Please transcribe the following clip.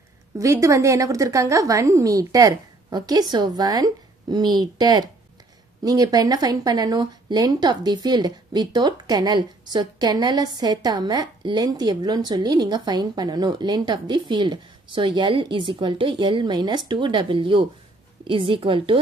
Width வந்து என்ன கொடுத்துருக்காங்க? 1 meter. Okay, so 1 meter. நீங்க இப்ப என்ன ஃபைண்ட் பண்ணணும்? Length of the field without canal. So கெனலை சேர்த்தாம length எவ்வளோன்னு சொல்லி நீங்க ஃபைண்ட் பண்ணணும். Length of the field. So L is equal to L minus 2W is equal to.